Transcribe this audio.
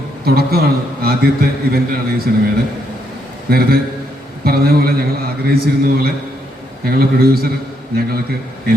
തുടക്കമാണ്, ആദ്യത്തെ ഇവന്റാണ് ഈ സിനിമയുടെ. നേരത്തെ പറഞ്ഞ പോലെ, ഞങ്ങൾ ആഗ്രഹിച്ചിരുന്ന പോലെ ഞങ്ങളുടെ പ്രൊഡ്യൂസർ ഞങ്ങൾക്ക്.